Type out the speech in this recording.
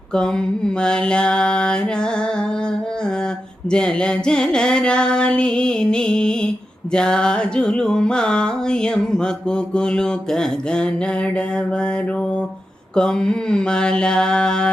కొమ్మలారా జల జలరాలిని జాజులు మాయమ్మకు కులుకగ నడవరు కొమ్మలారా.